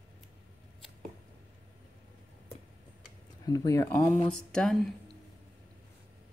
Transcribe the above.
And we are almost done.